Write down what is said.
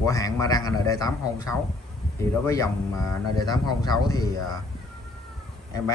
Của hãng Marantz ND806. Thì đối với dòng ND806 thì em bán.